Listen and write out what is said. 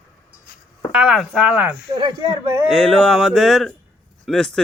চালান চালান। এলো আমাদের মিস্ত্রি।